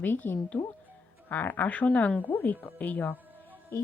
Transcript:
কিন্তু। আর আসনাঙ্গু রিয়ক। এই।